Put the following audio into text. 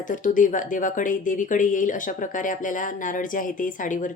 तर तो देवाकडे देवीकडे येईल अशा प्रकारे आपल्याला नारळ जे आहे ते साडीवर.